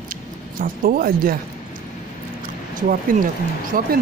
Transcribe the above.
Satu aja. Suapin katanya. Suapin.